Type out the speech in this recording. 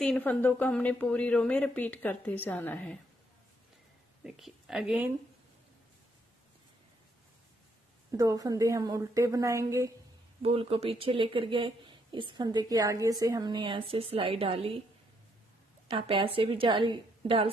3 फंदों को हमने पूरी रो में रिपीट करते जाना है। देखिए अगेन 2 फंदे हम उल्टे बनाएंगे, बूल को पीछे लेकर गए, इस फंदे के आगे से हमने ऐसे सिलाई डाली। आप ऐसे भी जाली डाल।